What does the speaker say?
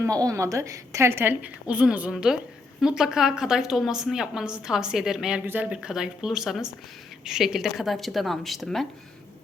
Olmadı. Tel tel uzun uzundu. Mutlaka kadayıf dolmasını yapmanızı tavsiye ederim. Eğer güzel bir kadayıf bulursanız. Şu şekilde kadayıfçıdan almıştım ben.